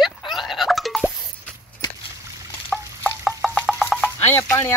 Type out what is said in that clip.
અહીંયા પાણી.